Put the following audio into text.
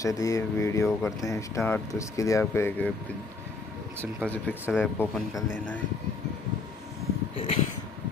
चलिए वीडियो करते हैं स्टार्ट। तो इसके लिए आपको एक सिंपल से पिक्सल ऐप को ओपन कर लेना है।